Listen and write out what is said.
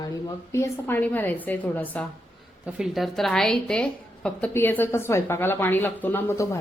आणि मग पियाचं पाणी भरायचं आहे थोडासा. तर फिल्टर तर आहे इथे, फक्त पियाचं कसं स्वयंपाकाला पाणी लागतो ना, मग तो.